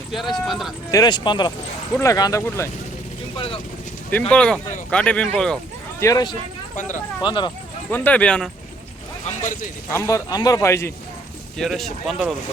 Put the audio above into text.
1315. 1315. कुठला आहे कांदा, कुठला आहे? पिंपळगाव. पिंपळगाव, काटे पिंपळगाव. 1300 15. 15. कोणतं आहे बियाणं? अंबरचं. अंबर, अंबर पाहिजे. 1315 रुपये.